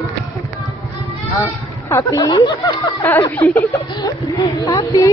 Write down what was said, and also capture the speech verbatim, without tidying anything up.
Happy? Happy? Happy?